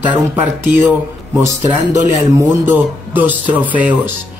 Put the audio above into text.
Un partido mostrándole al mundo dos trofeos.